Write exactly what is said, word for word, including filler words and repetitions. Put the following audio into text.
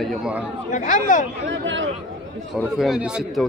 يا جماعة. يا محمد. خروفين بستة.